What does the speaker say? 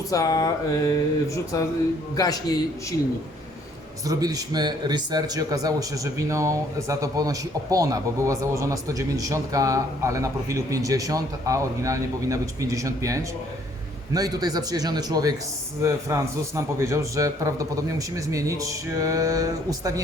Wrzuca, gaśnie silnik. Zrobiliśmy research i okazało się, że winą za to ponosi opona, bo była założona 190, ale na profilu 50, a oryginalnie powinna być 55. No i tutaj zaprzyjaźniony człowiek z Francuz nam powiedział, że prawdopodobnie musimy zmienić ustawienie.